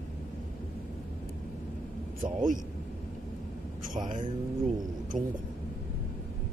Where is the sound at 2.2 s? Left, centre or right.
Right.